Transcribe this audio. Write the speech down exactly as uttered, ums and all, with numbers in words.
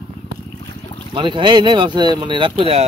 মানে খাই নাই ভাবছে, মানে রাগ করে।